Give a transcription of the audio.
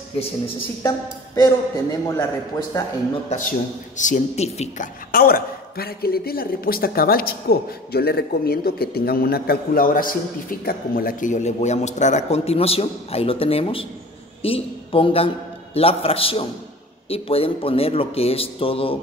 Que se necesitan, pero tenemos la respuesta en notación científica. Ahora, para que les dé la respuesta cabal, chicos, yo les recomiendo que tengan una calculadora científica como la que yo les voy a mostrar a continuación. Ahí lo tenemos. Y pongan la fracción y pueden poner lo que es todo.